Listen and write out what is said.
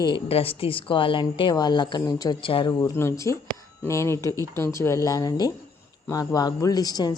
Dress తీసుకోవాలంటే వాళ్ళు అక్కడి నుంచి వచ్చారు ఊరు నుంచి. నేను ఇటు నుంచి వెళ్ళానండి. మాకు వాకబుల్ డిస్టెన్స్.